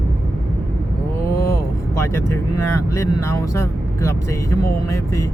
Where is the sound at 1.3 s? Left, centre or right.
Left.